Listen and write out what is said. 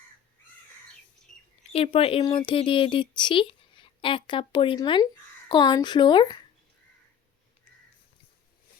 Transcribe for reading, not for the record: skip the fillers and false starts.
এরপর এর মধ্যে দিয়ে দিচ্ছি 1 কাপ পরিমাণ কর্নফ্লোর।